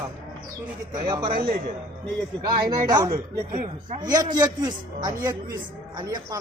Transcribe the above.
तुम्ही किती? व्यापाऱ्याला द्यायचे. काय नाही ठेवलं. 1.21 आणि 21 आणि एक.